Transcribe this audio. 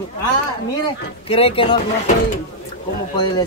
Ah, mire, cree que no soy, ¿cómo puede decir?